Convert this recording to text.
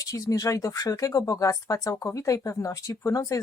Zmierzali do wszelkiego bogactwa, całkowitej pewności, płynącej.